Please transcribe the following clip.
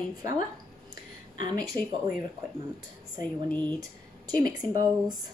Flour, and make sure you've got all your equipment. So you will need two mixing bowls,